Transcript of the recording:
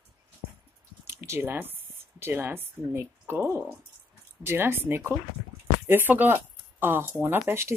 Giles Nico? Giles Nico? Ő fog a hónap esti.